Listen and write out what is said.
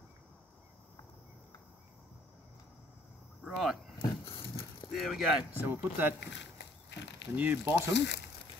Right, there we go. So we'll put the new bottom.